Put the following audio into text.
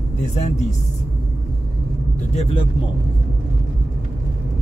Des indices de développement.